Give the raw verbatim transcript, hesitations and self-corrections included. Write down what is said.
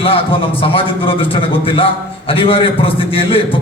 ಅಥವಾ ನಮ್ಮ ಸಮಾಜದ ದುರದೃಷ್ಟನ ಗೊತ್ತಿಲ್ಲ, ಅನಿವಾರ್ಯ ಪರಿಸ್ಥಿತಿಯಲ್ಲಿ.